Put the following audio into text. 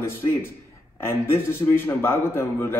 The streets. And this distribution of Bhagavatam will